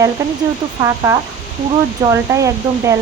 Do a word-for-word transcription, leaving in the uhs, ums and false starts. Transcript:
Balcony যেহেতু ফাঁকা, পুরো জলটাই একদম।